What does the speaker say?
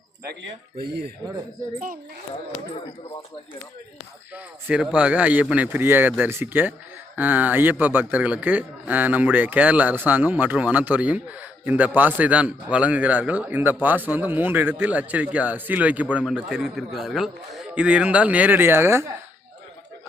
சிறப்பாக ஐயப்பனை ஃப்ரீயாக தரிசிக்க ஐயப்ப பக்தர்களுக்கு நம்முடைய கேரள அரசாங்கம் மற்றும் வனத்துறையும் இந்த பாஸை தான் வழங்குகிறார்கள். இந்த பாஸ் வந்து 3 இடத்தில் அச்சடிக்க சீல் வைக்கப்படும் என்று தெரிவித்திருக்கிறார்கள். இது இருந்தால் நேரடியாக.